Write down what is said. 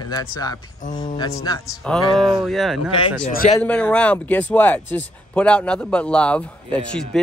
And that's nuts. Okay? Oh, yeah, nuts. Okay? She hasn't been around, but guess what? Just put out nothing but love that she's busy.